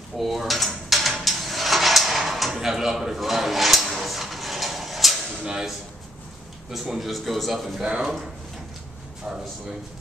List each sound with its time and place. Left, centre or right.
0.2 s drawer open or close: centre
5.4 s a sound: centre
6.7 s a man's voice: centre
7.8 s speech: centre